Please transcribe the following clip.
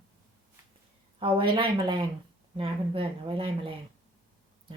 เอาไว้ไล่แมลงนะเพื่อนๆเอาไว้ไล่แมลง